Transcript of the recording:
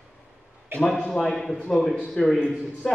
Much like the float experience itself.